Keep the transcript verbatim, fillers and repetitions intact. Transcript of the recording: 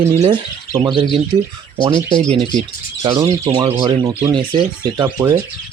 নিলে তোমাদের কিন্তু অনেকটাই বেনিফিট, কারণ তোমার ঘরে নতুন এসে সেট আপ হয়ে।